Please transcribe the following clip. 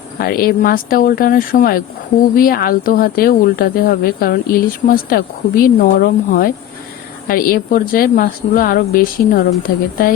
আর এই মাছটা উল্টানোর সময় খুবই আলতো হাতে উল্টাতে হবে, কারণ ইলিশ মাছটা খুবই নরম হয় আর এ পর্যায়ে মাছগুলো আরও বেশি নরম থাকে। তাই।